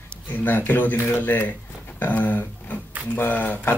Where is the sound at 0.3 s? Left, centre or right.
Left.